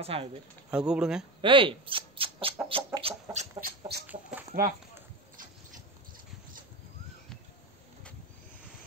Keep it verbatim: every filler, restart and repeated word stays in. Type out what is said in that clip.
மாதம் ஆகுது. அது கூப்பிடுங்க. ஏய் வா.